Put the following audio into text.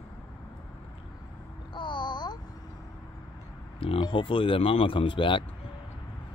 Aww. Now, hopefully that mama comes back.